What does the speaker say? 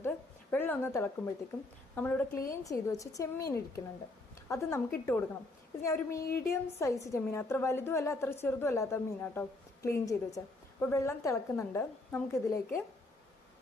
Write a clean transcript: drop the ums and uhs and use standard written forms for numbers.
വെള്ളം ഒന്ന് തിളക്കുമ്പോഴത്തേക്കും നമ്മളിവിടെ ക്ലീൻ ചെയ്ത് വെച്ച് ചെമ്മീൻ ഇരിക്കുന്നുണ്ട്, അത് നമുക്ക് ഇട്ട് കൊടുക്കണം. ഇത് ഞാൻ ഒരു മീഡിയം സൈസ് ചെമ്മീൻ, അത്ര വലുതുമല്ല അത്ര ചെറുതും അല്ലാത്ത മീനാട്ടോ ക്ലീൻ ചെയ്ത് വെച്ചാൽ. അപ്പോൾ വെള്ളം തിളക്കുന്നുണ്ട്. നമുക്കിതിലേക്ക്